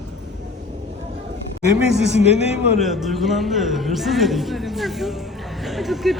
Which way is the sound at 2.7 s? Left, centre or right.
Centre.